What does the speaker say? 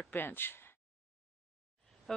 Bench.